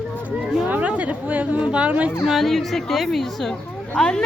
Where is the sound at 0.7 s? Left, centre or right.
Centre.